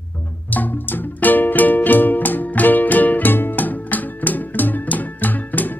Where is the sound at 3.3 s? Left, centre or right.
Left.